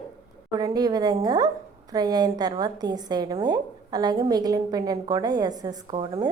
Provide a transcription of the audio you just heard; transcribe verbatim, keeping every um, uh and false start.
చూడండి, ఈ విధంగా ఫ్రై అయిన తర్వాత తీసేయడమే. అలాగే మిగిలిన పిండిని కూడా వేసేసుకోవడమే.